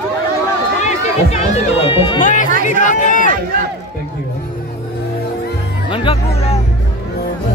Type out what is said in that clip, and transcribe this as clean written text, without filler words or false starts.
Thank you.